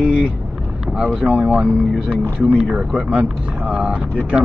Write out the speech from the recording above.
I was the only one using 2 meter equipment. Did come